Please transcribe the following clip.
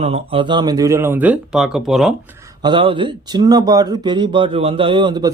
பண்ணணும், அதை தான் நம்ம இந்த வீடியோவில் வந்து பார்க்க போகிறோம். அதாவது சின்ன பார்டரு பெரிய பார்டரு வந்தாவே வந்து.